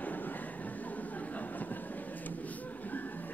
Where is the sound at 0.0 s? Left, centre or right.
Left.